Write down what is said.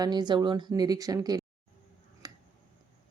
जवळून निरीक्षण केले.